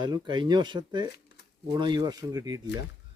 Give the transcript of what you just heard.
എന്നാലും കഴിഞ്ഞ വർഷത്തെ ഗുണം ഈ വർഷം കിട്ടിയിട്ടില്ല.